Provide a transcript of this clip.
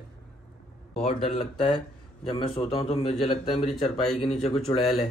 बहुत डर लगता है जब मैं सोता हूँ तो मुझे लगता है मेरी चारपाई के नीचे कोई चुड़ैल है।